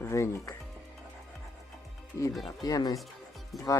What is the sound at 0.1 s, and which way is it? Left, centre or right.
Speech, left.